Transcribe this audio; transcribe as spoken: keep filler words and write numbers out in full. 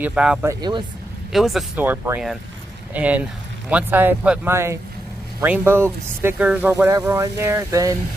About, but it was it was a store brand, and once I put my rainbow stickers or whatever on there, then.